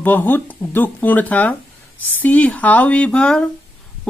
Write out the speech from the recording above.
बहुत दुखपूर्ण था। She however.